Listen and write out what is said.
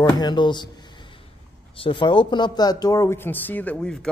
Door handles. So if I open up that door, we can see that we've